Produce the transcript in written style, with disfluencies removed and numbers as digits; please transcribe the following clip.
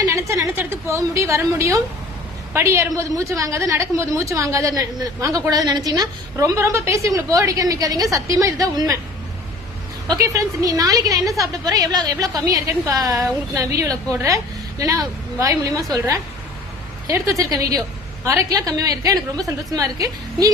நினைச்ச நினைச்ச இடத்துக்கு போக முடியும், வர முடியும். படி ஏறும்போது மூச்சு வாங்காத, நடக்கும்போது மூச்சு வாங்காத, வாங்கக்கூடாதுன்னு நினைச்சீங்கன்னா ரொம்ப ரொம்ப பேசி உங்களை போர் அடிக்க நினைக்காதீங்க. சத்தியமா இதுதான் உண்மை. ஓகே ஃப்ரெண்ட்ஸ், நீ நாளைக்கு நான் என்ன சாப்பிட போறேன், எவ்வளோ எவ்வளோ கம்மியா இருக்கேன்னு உங்களுக்கு நான் வீடியோல போடுறேன். இல்லைன்னா வாய் மூலியமா சொல்றேன். எடுத்து வச்சிருக்கேன் வீடியோ. அரை கிலோ கம்மியா இருக்கேன். எனக்கு ரொம்ப சந்தோஷமா இருக்கு. நீங்க.